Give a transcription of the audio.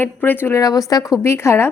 পুরো চুলের অবস্থা খুবই খারাপ।